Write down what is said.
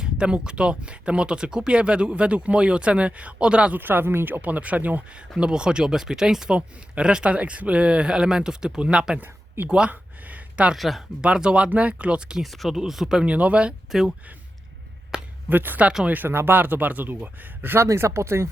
Temu, kto ten motocykl kupi, według mojej oceny od razu trzeba wymienić oponę przednią, no bo chodzi o bezpieczeństwo. Reszta elementów typu napęd, igła, tarcze bardzo ładne, klocki z przodu zupełnie nowe, tył wystarczą jeszcze na bardzo, bardzo długo. Żadnych zapoceń.